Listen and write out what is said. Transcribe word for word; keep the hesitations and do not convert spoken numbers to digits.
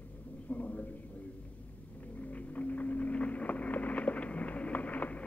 Swim on records for you.